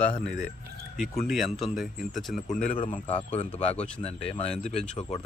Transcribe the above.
ఉదాహరణ ఇదే. ఈ కుండీ ఎంత ఉంది, ఇంత చిన్న కుండీలు కూడా మనకు ఆకుకూర ఇంత బాగా వచ్చిందంటే మనం ఎందుకు పెంచుకోకూడదు?